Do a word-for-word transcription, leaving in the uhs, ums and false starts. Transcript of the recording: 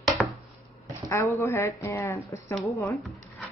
I will go ahead and assemble one.